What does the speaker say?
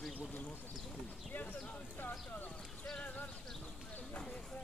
Jaz sem tudi čakala. Cele vrste so bile.